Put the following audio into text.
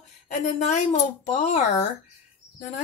A Nanaimo bar.